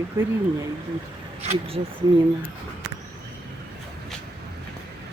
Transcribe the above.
Коріння йдуть від жасміна.